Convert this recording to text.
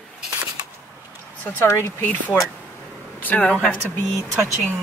So it's already paid for. So you don't have to be touching.